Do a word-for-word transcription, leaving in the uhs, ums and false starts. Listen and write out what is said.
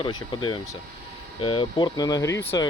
Коротше, подивимося. Е, Порт не нагрівся.